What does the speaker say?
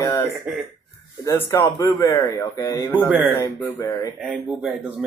That's called Booberry, okay? Even though this ain't Blueberry. Ain't Blueberry doesn't.